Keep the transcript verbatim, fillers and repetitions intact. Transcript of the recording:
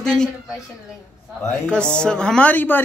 नहीं। स्पेशल नहीं। भाई। कसम, हमारी बारी।